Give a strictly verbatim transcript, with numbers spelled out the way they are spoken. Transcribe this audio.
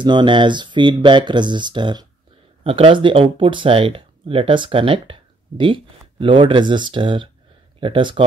Known as feedback resistor. Across the output side, let us connect the load resistor. Let us call